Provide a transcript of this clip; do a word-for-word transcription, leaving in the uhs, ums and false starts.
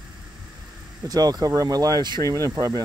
Which I'll cover on my live stream and then probably